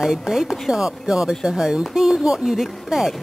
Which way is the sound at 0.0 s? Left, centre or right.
Centre.